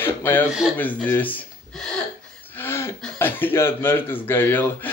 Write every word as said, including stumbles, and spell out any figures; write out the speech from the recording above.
Моя Куба здесь. Я однажды сгорел.